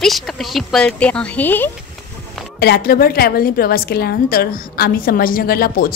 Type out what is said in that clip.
प्रिष्का कशी पळते आहे. रात्रभर ट्रॅव्हलनी प्रवास केल्यानंतर आम्ही संभाजीनगरला पोहोचलो.